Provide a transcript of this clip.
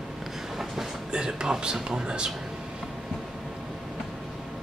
That it pops up on this one.